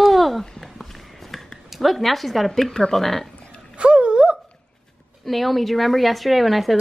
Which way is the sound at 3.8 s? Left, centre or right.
Right.